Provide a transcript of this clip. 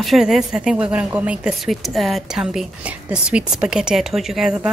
After this, I think we're gonna go make the sweet tambi, the sweet spaghetti I told you guys about.